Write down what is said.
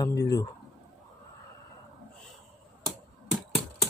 Dulu.